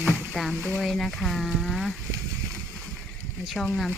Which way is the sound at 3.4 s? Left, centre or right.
Centre.